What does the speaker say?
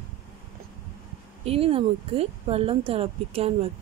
ഇനി നമുക്ക് വെള്ളം തിളപ്പിക്കാൻ വെക്കാം.